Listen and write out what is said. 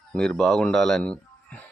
మీరు బాగుండాలని.